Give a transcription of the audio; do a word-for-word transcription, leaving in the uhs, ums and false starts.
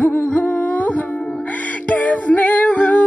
Give me room.